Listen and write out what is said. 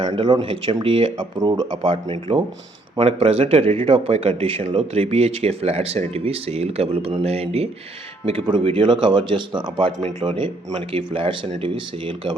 Standalone HMDA approved అపార్ట్మెంట్లో మనకు present ready to occupy కండిషన్లో 3 BHK flats అనేటివి సేల్కి అవైలబుల్ ఉన్నాయండి. మీకు ఇప్పుడు వీడియోలో కవర్ చేస్తున్న అపార్ట్మెంట్లోనే మనకి ఫ్లాట్స్ అనేటివి సేల్కి.